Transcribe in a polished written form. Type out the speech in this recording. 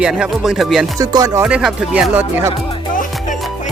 บียนครับว่าเบิ่งทะเบียนสุดก่อนออกได้ครับทะเบียนรถนี่ครับ